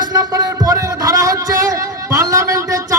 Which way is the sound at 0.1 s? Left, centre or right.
Right.